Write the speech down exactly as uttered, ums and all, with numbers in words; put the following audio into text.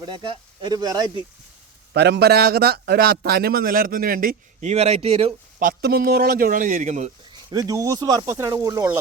ഇവിടെയൊക്കെ ഒരു വെറൈറ്റി പരമ്പരാഗത ഒരു ആ തനിമ നിലനിർത്തുന്നതിന് വേണ്ടി ഈ വെറൈറ്റി ഒരു പത്ത് മുന്നൂറോളം ചുവടാണ് ചെയ്തിരിക്കുന്നത്. ഇത് ജ്യൂസ് പർപ്പസിനാണ് കൂടുതലുള്ളത്.